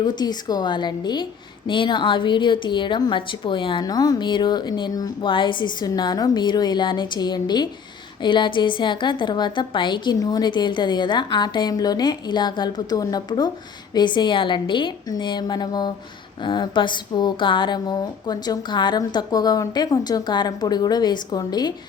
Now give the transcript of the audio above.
తీసుకోవాలండి. నేను ఆ వీడియో తీయడం మర్చిపోయాను. నేను వాయిస్ ఇస్తున్నాను, మీరు ఇలానే చేయండి. ఇలా చేశాక తర్వాత పైకి నూనె తేలుతుంది కదా, ఆ టైంలోనే ఇలా కలుపుతూ ఉన్నప్పుడు వేసేయాలండి. మనము పసుపు, కారము, కొంచెం కారం తక్కువగా ఉంటే కొంచెం కారం పొడి కూడా వేసుకోండి.